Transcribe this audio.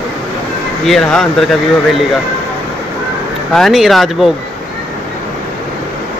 ये रहा अंदर का व्यू हवेली का, आया नहीं राजभोग।